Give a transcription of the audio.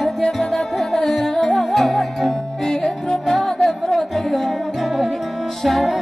Te văd tânăr, într-un an de vreo trei ori.